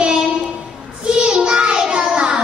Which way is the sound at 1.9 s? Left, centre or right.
Right.